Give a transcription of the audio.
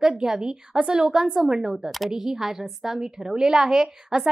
घ्यावी असं लोकांचं म्हणणं होतं. तरीही हा रस्ता मी ठरवलेला आहे असा.